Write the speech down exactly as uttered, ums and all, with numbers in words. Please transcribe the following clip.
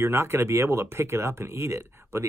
You're not gonna be able to pick it up and eat it. But